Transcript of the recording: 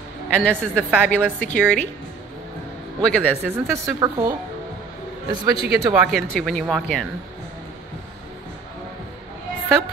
And this is the fabulous security. Look at this. Isn't this super cool? This is what you get to walk into when you walk in. So